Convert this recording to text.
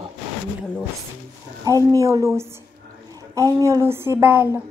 È il mio Lucy, è il mio Lucy, è il mio Lucy bello.